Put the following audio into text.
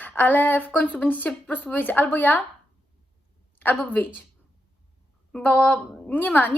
Ale w końcu będziecie po prostu powiedzieć albo ja, albo wyjdź. Bo nie ma.